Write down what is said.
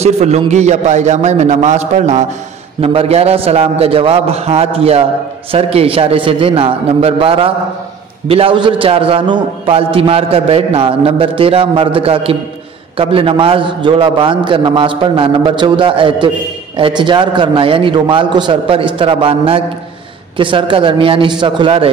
सिर्फ लुंगी या पायजामा में नमाज़ पढ़ना। नंबर 11, सलाम का जवाब हाथ या सर के इशारे से देना। नंबर 12, बिला उज़्र चार ज़ानू पालती मार कर बैठना। नंबर 13, मर्द का कब्ल नमाज जोड़ा बांध कर नमाज़ पढ़ना। नंबर 14, एहतिजार करना यानी रुमाल को सर पर इस तरह बांधना कि सर का दरमियानी हिस्सा खुला रहे।